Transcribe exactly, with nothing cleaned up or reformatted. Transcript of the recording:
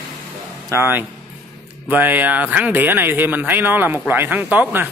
Rồi về thắng đĩa này thì mình thấy nó là một loại thắng tốt nè.